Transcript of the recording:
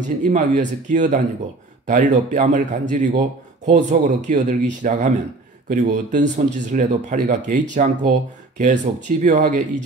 이마 위에서 기어다니고 다리로 뺨을 간지리고 코 속으로 기어들기 시작하면, 그리고 어떤 손짓을 해도 파리가 개의치 않고 계속 집요하게 이